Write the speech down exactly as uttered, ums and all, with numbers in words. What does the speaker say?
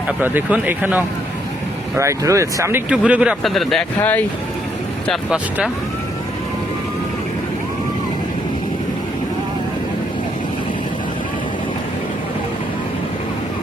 আপনারা দেখুন, এখানেও রাইড রয়েছে। আমি একটু ঘুরে ঘুরে আপনাদের দেখাই চার পাঁচটা।